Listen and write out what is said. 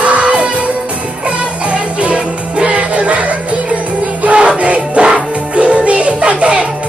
組み立て。